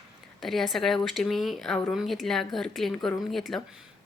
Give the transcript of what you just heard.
तर या सगळ्या गोष्टी मी आवरून घेतल्या, घर क्लीन करून घेतलं.